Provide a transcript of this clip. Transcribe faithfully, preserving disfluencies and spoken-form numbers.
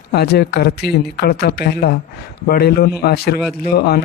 આજે ઘરથી નીકળતા પહેલા વડીલોનું આશીર્વાદ લો.